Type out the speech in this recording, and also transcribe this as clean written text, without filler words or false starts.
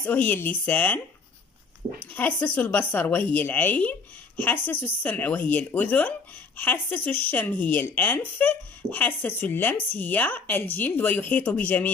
وهي اللسان، حاسة البصر وهي العين، حاسة السمع وهي الأذن، حاسة الشم هي الأنف، حاسة اللمس هي الجلد. ويحيط بجميع.